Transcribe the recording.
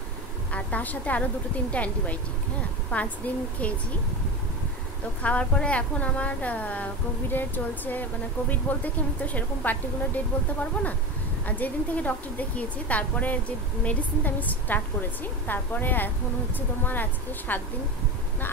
আর তার সাথে আরও দুটো তিনটে অ্যান্টিবায়োটিক, হ্যাঁ, 5 দিন খেয়েছি। তো খাওয়ার পরে এখন আমার কোভিডের চলছে, মানে কোভিড বলতে কি আমি তো সেরকম পার্টিকুলার ডেট বলতে পারবো না। আর যেদিন থেকে ডক্টর দেখিয়েছি তারপরে যে মেডিসিনটা আমি স্টার্ট করেছি, তারপরে এখন হচ্ছে তোমার আজকে 7 দিন না।